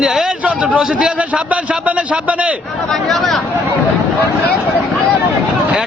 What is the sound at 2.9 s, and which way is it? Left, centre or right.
Speech, centre.